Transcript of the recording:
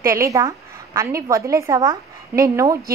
తెలీదా? అన్నీ వదిలేసావా? నిన్ను?